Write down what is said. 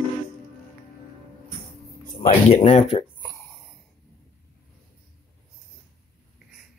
Somebody getting after it.